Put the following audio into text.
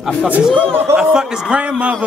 I fucked his grandmother.